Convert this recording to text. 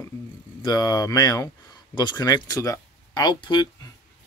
The male goes connect to the output.